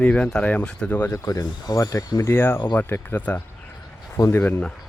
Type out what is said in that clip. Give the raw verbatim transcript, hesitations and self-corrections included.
নেবেন তারাই আমার সাথে যোগাযোগ করেন। Overtake media, overtake ক্রেতা, ফোন দিবেন না।